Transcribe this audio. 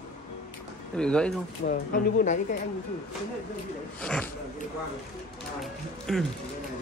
Bị gãy không? Vâng, không như vừa nãy cái anh thử cái này gì đấy.